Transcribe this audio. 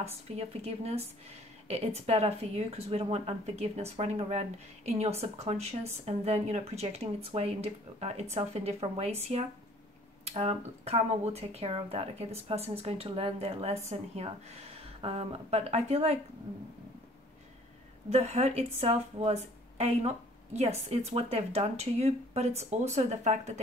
Ask for your forgiveness. It's better for you because we don't want unforgiveness running around in your subconscious and then, you know, projecting its way in itself in different ways here. Karma will take care of that. Okay, this person is going to learn their lesson here. But I feel like the hurt itself was yes, it's what they've done to you, but it's also the fact that